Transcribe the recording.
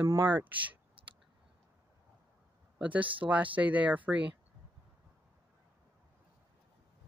March. But this is the last day they are free.